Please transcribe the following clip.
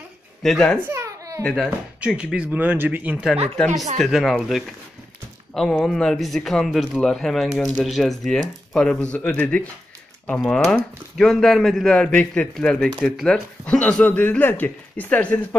Neden? Neden? Çünkü biz bunu önce bir internetten, bir siteden aldık. Ama onlar bizi kandırdılar hemen göndereceğiz diye. Paramızı ödedik. Ama göndermediler. Beklettiler, beklettiler. Ondan sonra dediler ki isterseniz